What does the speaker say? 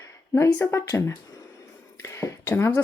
No i zobaczymy, czy mam